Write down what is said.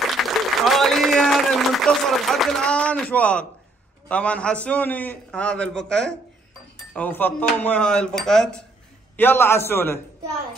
حاليا المنتصر لحد الآن شواق. طبعا حسوني هذا البقى وفطومه هاي البقت. يلا عسوله.